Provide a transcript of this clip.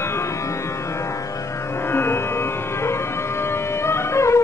(no speech)